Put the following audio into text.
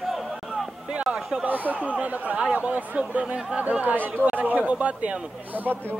Sim, acho que a bola foi cruzada pra área, a bola sobrou na entrada da área, o cara chegou batendo. Bateu.